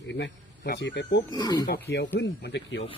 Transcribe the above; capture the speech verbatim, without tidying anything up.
เห็นไหมพอฉีดไปปุ๊บ ก็เขียวขึ้น มันจะเขียว